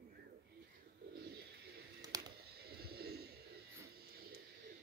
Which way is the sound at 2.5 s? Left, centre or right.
Right.